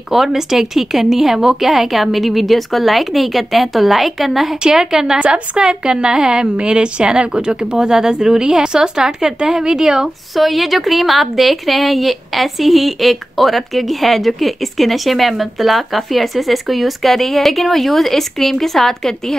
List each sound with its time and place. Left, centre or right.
0.1 s a woman's voice: centre
4.6 s speech: centre
5.2 s a woman's voice: right
10.3 s a woman's voice: centre